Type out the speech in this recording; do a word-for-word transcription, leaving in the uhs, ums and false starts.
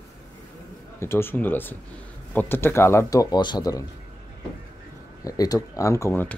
এটাও সুন্দর আছে। প্রত্যেকটা কালার তো অসাধারণ। এটা আনকমন একটা।